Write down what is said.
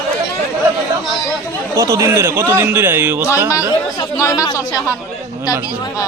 কতদিন ধরে এই অবস্থা? 9 মাস চলছে এখন। 9 মাস ধরে।